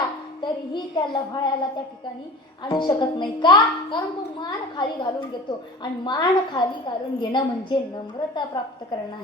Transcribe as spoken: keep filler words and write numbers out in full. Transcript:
तरीही त्या लव्हाळ्याला त्या ठिकाणी आणू शकत नाही. का? कारण तो मान खाली घालून घेतो आणि मान खाली घालून घेणं म्हणजे नम्रता प्राप्त करणं.